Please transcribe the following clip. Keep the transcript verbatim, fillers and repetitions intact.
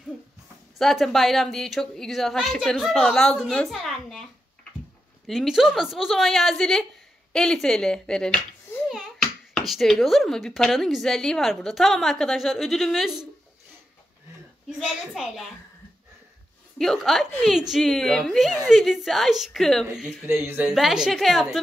Zaten bayram diye çok güzel harçlıklarınızı falan aldınız. Yeter anne. Limit olmasın. O zaman Yazel'e elli T L verelim. Niye? İşte öyle olur mu? Bir paranın güzelliği var burada. Tamam arkadaşlar, ödülümüz yüz elli T L. Yok anneciğim. Ne yüz ellisi aşkım. Git bir de yüz elli T L Ben şaka yaptım.